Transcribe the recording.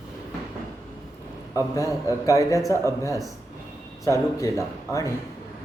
कायद्याचा अभ्यास चालू केला आणि.